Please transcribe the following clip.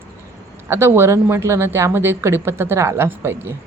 आता वरण म्हटलं ना, त्यामध्ये कढीपत्ता तर आलाच पाहिजे.